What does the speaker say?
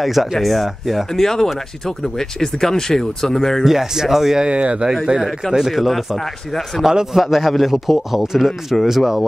Exactly. Yes. Yeah. And the other one, actually, talking of which, is the gun shields on the Mary Rose. Yes. Oh, yeah. They look a lot of fun. Actually, that's I love the fact they have a little porthole to look through as well.